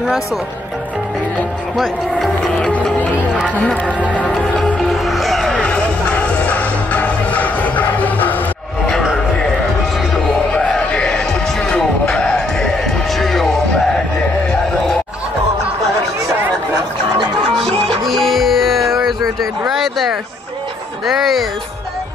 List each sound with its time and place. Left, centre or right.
1.8 s cattle: centre
3.5 s speech: left
4.7 s music: centre
5.6 s music: left
10.5 s music: centre
17.6 s music: centre
21.0 s a sound: centre